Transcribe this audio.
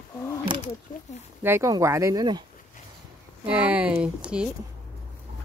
Đây có một quả đây nữa này. Đây, chín.